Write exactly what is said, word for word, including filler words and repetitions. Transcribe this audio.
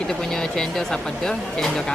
Kita punya cendol siapa dah, cendol.